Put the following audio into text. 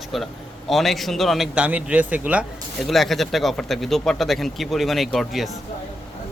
করা। অনেক সুন্দর, অনেক দামি ড্রেস এগুলা। এগুলো 1000 টাকা অফার থাকবে। দোপাট্টা দেখেন কি পরিমাণে গর্জিয়াস।